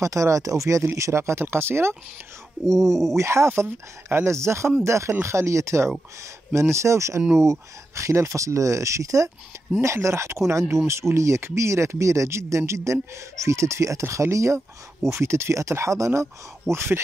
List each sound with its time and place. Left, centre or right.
0.0 s speech: right
0.8 s speech: right
2.6 s speech: right
3.4 s speech: right
10.0 s speech: right